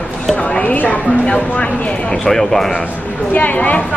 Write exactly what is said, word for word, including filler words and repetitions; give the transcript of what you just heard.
水有關嘅。同水有關啊？一係咧。